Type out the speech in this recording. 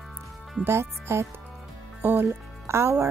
Bats at all hours.